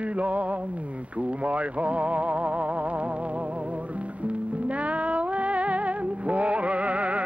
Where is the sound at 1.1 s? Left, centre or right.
Right.